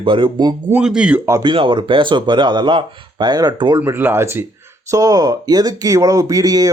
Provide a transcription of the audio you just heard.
பகுதி அப்படின்னு அவர் பேச வைப்பார். அதெல்லாம் பயங்கர ட்ரோல் மெட்டில் ஆச்சு. ஸோ எதுக்கு இவ்வளவு பீடிகை?